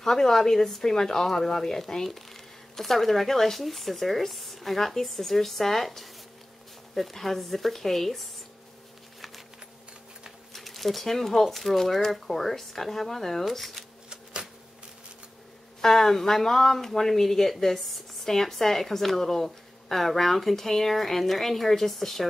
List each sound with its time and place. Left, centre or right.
0.0 s speech: centre
10.5 s speech: centre
14.0 s typewriter: right
15.8 s speech: centre